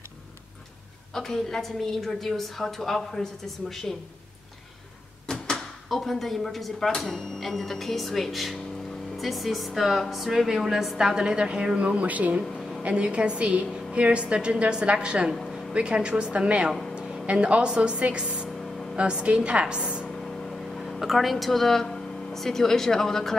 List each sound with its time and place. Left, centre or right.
1.1 s a woman's voice: centre
5.2 s a woman's voice: centre
11.0 s a woman's voice: centre; by 12.4 s right
12.8 s a woman's voice: right
19.6 s a woman's voice: centre
20.2 s a sound: centre
21.8 s speech: centre